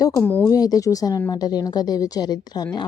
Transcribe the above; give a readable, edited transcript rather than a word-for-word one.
ఒక మూవీ అయితే చూశాను అనమాట, రేణుకాదేవి చరిత్ర అని.